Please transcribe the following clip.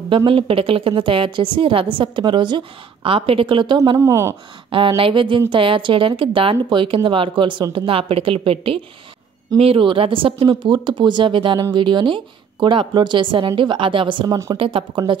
గొబ్బెమ్మల్ని పిడకల కింద తయారు చేసి రథసప్తమి రోజు ఆ పిడకలతో మనము నైవేద్యం తయారు చేయడానికి దాన్ని పొయ్యి కింద వాడుకోవాల్సి ఉంటుంది. ఆ పిడకలు పెట్టి మీరు రథసప్తమి పూర్తి పూజా విధానం వీడియోని కూడా అప్లోడ్ చేశానండి. అది అవసరం అనుకుంటే తప్పకుండా.